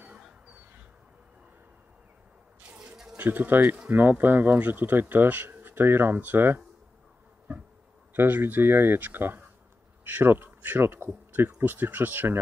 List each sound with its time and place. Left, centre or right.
0.0 s fowl: centre
2.6 s a sound: right
3.2 s speech: right
8.1 s speech: right